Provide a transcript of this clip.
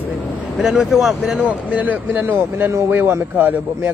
Mi nuh know if yuh want, mi nuh know weh yuh want mi call yuh, but mi a